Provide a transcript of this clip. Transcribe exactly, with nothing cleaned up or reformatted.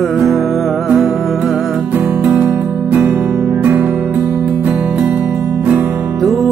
तू।